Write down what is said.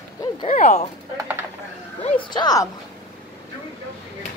Good girl. Nice job.